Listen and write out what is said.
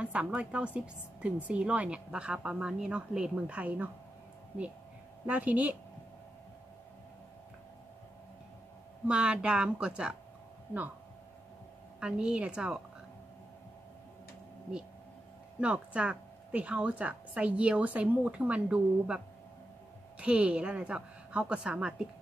390 ถึง 400 เนี่ย ราคาประมาณนี้เนาะ เรทเมืองไทยเนาะ นี่ แล้วทีนี้ มาดามก็จะเนาะ อันนี้นะเจ้า นี่ นอกจากตี้เฮาจะใส่เยลใส่มูสหื้อมันดูแบบเท่แล้วนะเจ้า เฮาก็สามารถติด